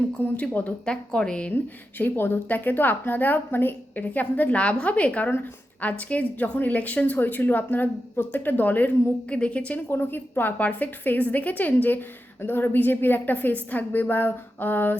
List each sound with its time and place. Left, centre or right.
0.2 s speech: left
0.9 s a woman's voice: centre
1.5 s a woman's voice: left
9.3 s speech: left
9.9 s a woman's voice: left